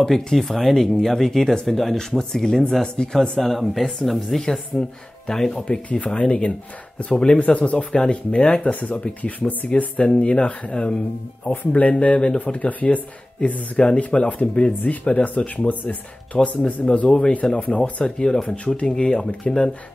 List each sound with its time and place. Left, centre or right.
0.1 s speech: centre
4.5 s speech: centre
5.7 s speech: left
11.4 s speech: left
14.7 s speech: left
17.4 s speech: centre